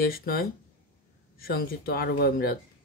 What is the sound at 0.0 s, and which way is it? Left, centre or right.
Speech, left.